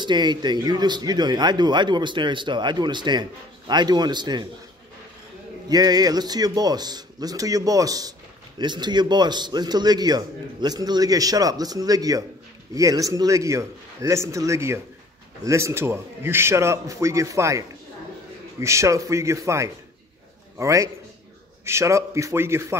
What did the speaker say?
Anything. You doing. I do understand stuff. I do understand. I do understand. Yeah. Listen to your boss. Listen to your boss. Listen to your boss. Listen to Ligia. Listen to Ligia. Shut up. Listen to Ligia. Yeah, listen to Ligia. Listen to Ligia. Listen to her. You shut up before you get fired. You shut up before you get fired. All right? Shut up before you get fired.